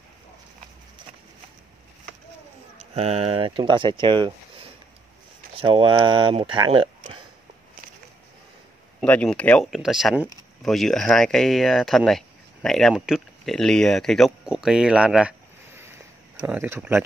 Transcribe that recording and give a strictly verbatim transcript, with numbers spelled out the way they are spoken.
À, chúng ta sẽ chờ sau một tháng nữa. Chúng ta dùng kéo chúng ta sắn vào giữa hai cái thân này, nảy ra một chút để lìa cái gốc của cây lan ra. À, tiếp tục là.